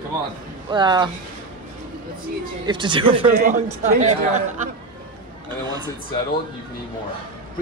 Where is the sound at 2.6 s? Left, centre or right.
Centre.